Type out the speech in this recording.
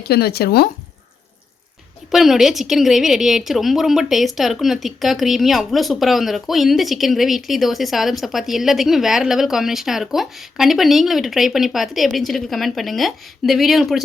வந்து வச்சிருவோம். இப்போ நம்மளுடைய chicken gravy ready ஆயிடுச்சு. ரொம்ப ரொம்ப டேஸ்ட்டாக இருக்கும். நல்லா திக்காக க்ரீமியாக அவ்வளோ சூப்பராக வந்துருக்கும். இந்த சிக்கன் கிரேவி இட்லி, தோசை, சாதம், சப்பாத்தி எல்லாத்துக்குமே வேறு லெவல் காம்பினேஷனாக இருக்கும். கண்டிப்பாக நீங்களும் விட்டு ட்ரை பண்ணி பார்த்துட்டு எப்படின்னு சொல்லி கமெண்ட் பண்ணுங்கள். இந்த வீடியோ உங்களுக்கு பிடிச்சி.